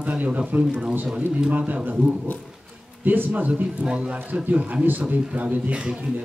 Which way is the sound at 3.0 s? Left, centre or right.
Right.